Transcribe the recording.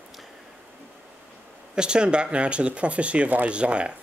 Let's turn back now to the prophecy of Isaiah.